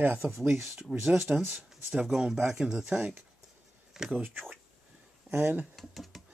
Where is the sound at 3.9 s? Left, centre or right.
Centre.